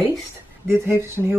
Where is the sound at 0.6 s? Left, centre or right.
Right.